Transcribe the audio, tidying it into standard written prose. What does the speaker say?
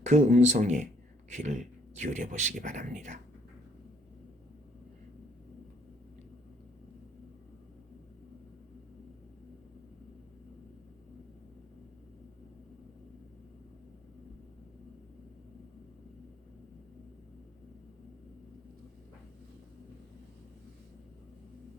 그 음성에 귀를 기울여 보시기 바랍니다.